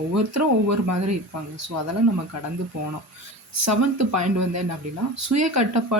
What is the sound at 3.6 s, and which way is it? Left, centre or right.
Speech, right.